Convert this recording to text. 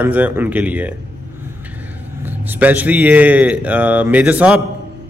हैं उनके लिए है स्पेशली ये मेजर साहब।